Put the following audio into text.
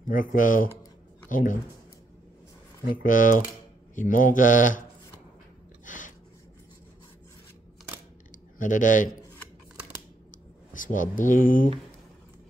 Murkrow, oh no. Murkrow, Emolga, Meditite, Swablu.